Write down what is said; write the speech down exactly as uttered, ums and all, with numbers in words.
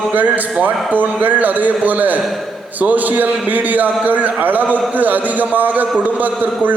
Smart போன்கள், அதே போல சோசியல் மீடியாக்கள் அளவுக்கு அதிகமாக குடும்பத்திற்குள்.